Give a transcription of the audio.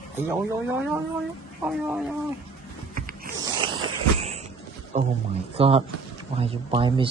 Yo, yo, yo, yo, yo, yo, yo, yo. Oh my God, why you buy me?